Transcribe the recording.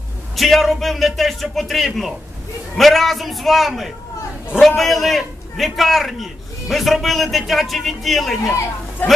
Чи я робив не те, що потрібно? Ми разом з вами робили лікарні, ми зробили дитяче відділення. Ми